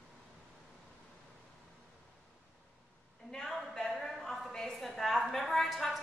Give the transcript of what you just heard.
And now the bedroom off the basement bath. Remember I talked